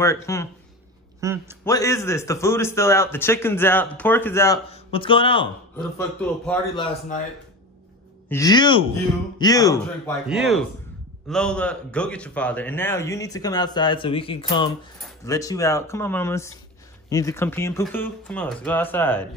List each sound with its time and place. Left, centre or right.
0.0 s a man's voice: centre
1.2 s a man's voice: centre
1.6 s a man's voice: centre
4.6 s a man's voice: left
5.8 s a man's voice: centre
8.3 s a man's voice: centre
10.2 s a man's voice: centre